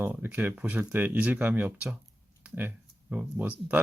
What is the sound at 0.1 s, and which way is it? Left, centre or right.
Speech, right.